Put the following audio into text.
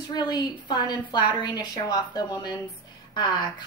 It's really fun and flattering to show off the woman's